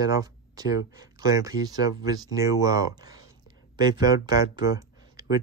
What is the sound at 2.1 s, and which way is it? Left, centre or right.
Speech, centre.